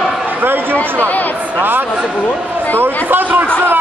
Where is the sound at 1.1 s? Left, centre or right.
Left.